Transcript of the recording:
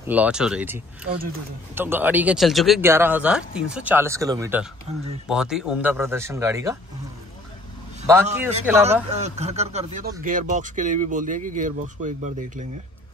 Launch हो रही थी। तो गाड़ी के चल चुके 11,340 किलोमीटर। हाँ जी। बहुत ही उम्दा प्रदर्शन गाड़ी का। बाकी उसके अलावा घर कर दिया तो गियर बॉक्स के लिए भी बोल दिया कि गियर बॉक्स को एक बार देख लेंगे।